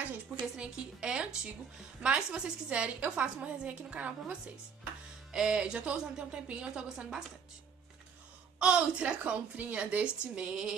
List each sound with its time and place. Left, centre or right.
0.6 s a woman's voice: centre
7.0 s speech: centre
8.5 s a woman's voice: centre